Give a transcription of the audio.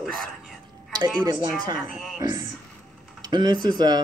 I eat at one time. And this is a